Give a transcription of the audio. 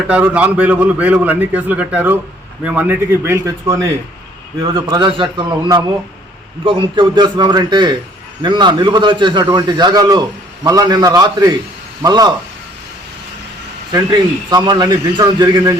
కట్టారు, non bailable, bailable అన్ని కేసులు కట్టారు. మేము అన్నిటికీ బెయిల్ తెచ్చుకొని ఈరోజు ప్రజాక్షేత్రంలో ఉన్నాము. ఇంకొక ముఖ్య ఉద్దేశం ఏమంటే, నిన్న నిలుపుదల చేసినటువంటి జాగాలో మళ్ళా నిన్న రాత్రి మళ్ళా సెంటరింగ్ సామాన్లన్నీ దించడం జరిగిందని.